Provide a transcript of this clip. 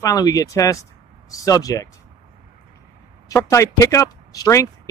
Finally, we get test subject. Truck type pickup, strength.